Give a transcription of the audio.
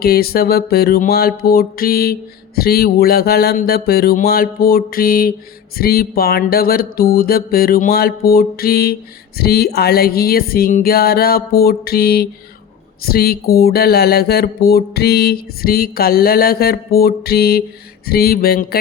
கேசவ பெருமாள் போற்றி. ஸ்ரீ உலகளந்த பெருமாள் போற்றி. ஸ்ரீ பாண்டவர் தூத பெருமாள் போற்றி. ஸ்ரீ அழகிய சிங்காரா போற்றி. ஸ்ரீ கூடலழகர் போற்றி. ஸ்ரீ கள்ளழகர் போற்றி. ஸ்ரீ.